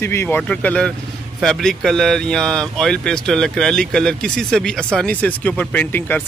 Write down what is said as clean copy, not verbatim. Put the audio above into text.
भी water colour, fabric colour या oil pastel, acrylic colour, किसी से भी आसानी से इसके ऊपर पेंटिंग कर।